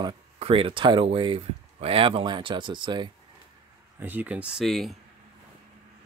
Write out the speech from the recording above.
Create a tidal wave, or avalanche, I should say. As you can see,